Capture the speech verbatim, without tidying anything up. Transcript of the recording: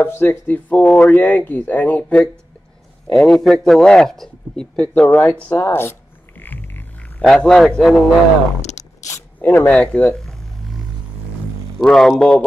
Sixty-four Yankees, and he picked, and he picked the left. He picked the right side. Athletics ending now in immaculate. Rumble.